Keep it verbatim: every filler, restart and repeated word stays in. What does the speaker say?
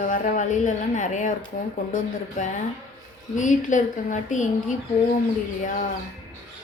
வர்ற வழியிலலாம் நிறையா இருக்கும், கொண்டு வந்திருப்பேன். வீட்டில் இருக்கங்காட்டி எங்கேயும் போக முடியலையா.